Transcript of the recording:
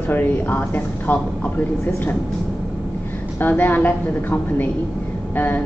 Desktop operating system. Then I left the company.